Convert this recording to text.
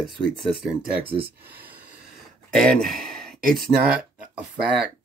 Sweet sister in Texas. And it's not a fact.